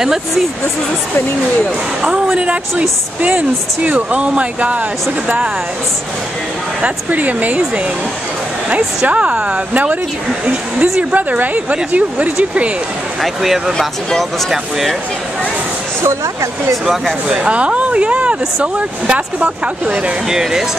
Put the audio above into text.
And let's see. This is a spinning wheel. Oh, and it actually spins too. Oh my gosh, look at that. That's pretty amazing. Nice job. Now what did you, this is your brother, right? What did you create? I created a basketball plus calculator. Solar calculator. Solar calculator. Oh yeah, the solar basketball calculator. Here it is.